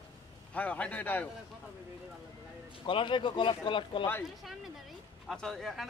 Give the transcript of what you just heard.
হ্যাঁ, হাইটা হাইটা আয়ো। কলাট রেখো, কলাট কলাট কলাট। ভাই। সামনে দাঁড়াই। আচ্ছা।